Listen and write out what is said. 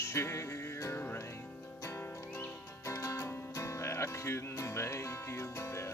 Share rain. I couldn't make it without.